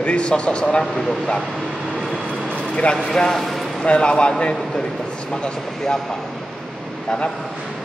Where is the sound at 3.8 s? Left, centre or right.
Left.